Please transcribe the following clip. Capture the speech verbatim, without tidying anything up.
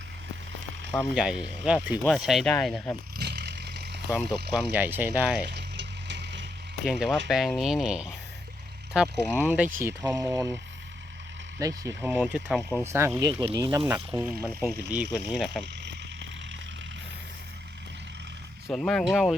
ความใหญ่ก็ถือว่าใช้ได้นะครับ ความดกความใหญ่ใช้ได้ เพียงแต่ว่าแปลงนี้นี่ ถ้าผมได้ฉีดฮอร์โมน ได้ฉีดฮอร์โมนชุดทำโครงสร้างเยอะกว่านี้น้ำหนักคงมันคงจะดีกว่านี้นะครับ ส่วนมากเง่า